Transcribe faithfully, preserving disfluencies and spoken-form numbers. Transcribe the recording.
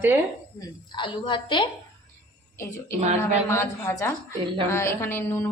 হুম, আলু ভাতে, এই যে এখানে হবে মাছ ভাজা, এখানে নুন।